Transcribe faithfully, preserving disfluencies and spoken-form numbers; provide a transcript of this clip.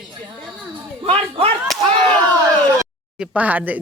পাহাড়।